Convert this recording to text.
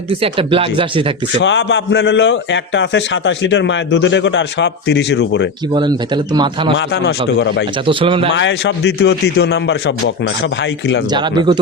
থাকতেছে, একটা black jersey থাকতেছে। সব আপনার হলো একটা আছে 27 লিটার মায়ের দুধের রেকর্ড, আর সব 30-এর উপরে। কি বলেন ভাই, তাহলে তো মাথা নষ্ট মাথা নষ্ট করা ভাই। আচ্ছা, তো সোলেমান ভাই, মায়ের সব দ্বিতীয় তৃতীয় নাম্বার সব বকনা, সব হাই ক্লাস। যারা বিগত।